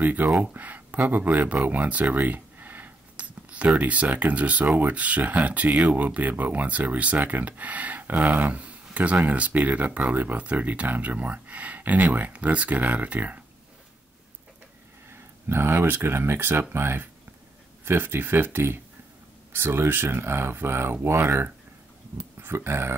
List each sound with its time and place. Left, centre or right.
0.0 s speech: right
15.0 s speech: right